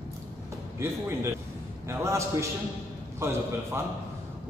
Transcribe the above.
Beautiful rendition. Now, last question, close with a bit of fun.